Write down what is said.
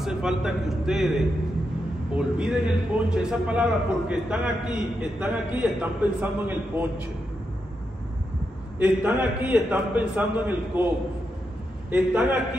Hace falta que ustedes olviden el ponche, esa palabra, porque están aquí, están pensando en el ponche. Están aquí, están pensando en el coach. Están aquí.